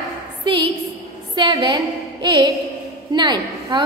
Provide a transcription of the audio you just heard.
6, 7, 8, 9.